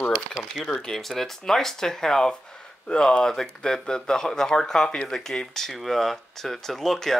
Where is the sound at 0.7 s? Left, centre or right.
Centre.